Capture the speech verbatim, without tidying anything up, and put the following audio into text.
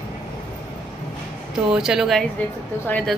तो चलो गाइस देख सकते हो साढ़े दस।